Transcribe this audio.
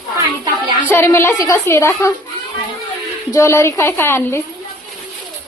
शर्मिलाची कसली दाखव ज्वेलरी, काय काय आणली?